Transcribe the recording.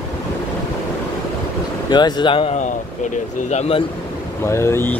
6月13号，9点13分，我们一。